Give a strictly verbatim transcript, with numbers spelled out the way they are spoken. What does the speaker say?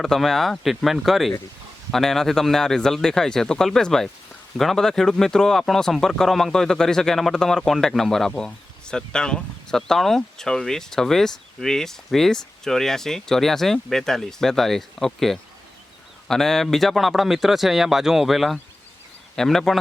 તમે આ ટ્રીટમેન્ટ કરી અને એનાથી તમને આ રિઝલ્ટ દેખાય છે. તો કલ્પેશભાઈ, ઘણા બધા ખેડૂત મિત્રો આપણો સંપર્ક કરવા માંગતા હોય તો કરી શકે, એના માટે તમારો કોન્ટેક્ટ નંબર આપો. સત્તાણું સત્તાણું છવ્વીસ છવ્વીસ વીસ વીસ ચોર્યાસી ચોર્યાસી બેતાલીસ. બેતાલીસ. ઓકે. અને બીજા પણ આપણા મિત્ર છે અહીંયા બાજુમાં ઊભેલા, એમને પણ.